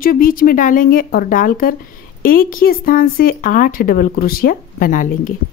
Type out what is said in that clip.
जो बीच में डालेंगे और डालकर एक ही स्थान से 8 डबल क्रोशिया बना लेंगे।